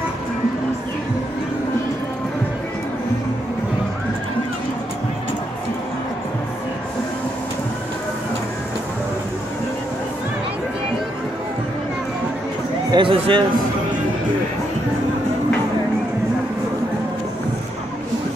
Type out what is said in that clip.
Eso sí es.